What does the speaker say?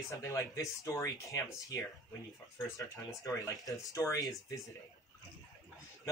Something like, this story camps here, when you first start telling a story. Like, the story is visiting.